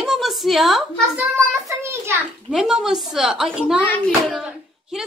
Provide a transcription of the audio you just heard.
Maması ya? Hastanın mamasını yiyeceğim. Ne maması? Ay inanmıyorum. Hira.